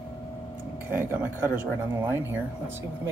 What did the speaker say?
Okay, got my cutters right on the line here. Let's see if we can make